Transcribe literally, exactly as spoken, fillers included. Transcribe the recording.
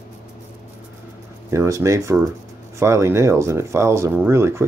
You know, it's made for filing nails, and it files them really quick.